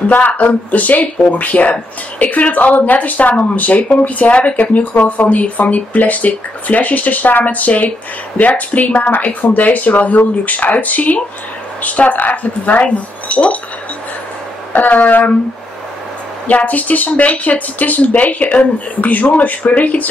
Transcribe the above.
Een zeepompje. Ik vind het altijd netter staan om een zeepompje te hebben. Ik heb nu gewoon van die plastic flesjes te staan met zeep. Werkt prima, maar ik vond deze er wel heel luxe uitzien. Er staat eigenlijk weinig op. Ja, het is een beetje een bijzonder spulletje. Het is